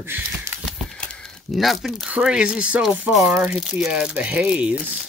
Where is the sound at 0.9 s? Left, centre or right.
Centre.